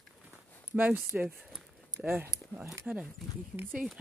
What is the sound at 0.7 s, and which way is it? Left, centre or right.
Speech, centre.